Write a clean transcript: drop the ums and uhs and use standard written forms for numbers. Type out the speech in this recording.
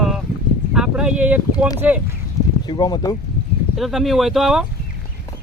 આપણા એ એક કોમ છે. શું કામ હતું? એટલે તમે હોય તો આવો.